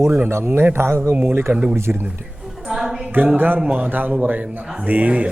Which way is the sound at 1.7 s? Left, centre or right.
Right.